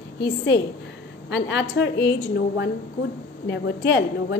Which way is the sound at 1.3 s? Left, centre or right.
Left.